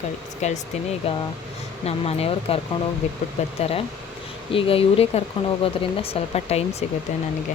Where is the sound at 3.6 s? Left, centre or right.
Left.